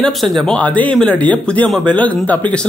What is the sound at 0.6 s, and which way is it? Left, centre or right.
Speech, centre.